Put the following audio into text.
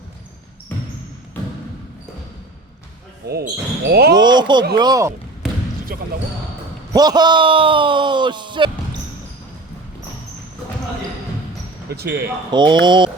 오. 오, 뭐야? 직접 간다고? 와, 씨. 그렇지. 오.